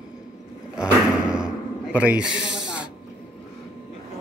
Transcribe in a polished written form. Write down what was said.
Praise.